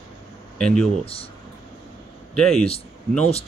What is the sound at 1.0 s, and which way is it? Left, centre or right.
Speech, centre.